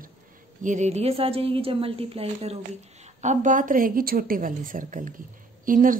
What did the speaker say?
ये रेडियस आ जाएगी जब मल्टीप्लाई करोगे। अब बात रहेगी छोटे वाले सर्कल की, इनर।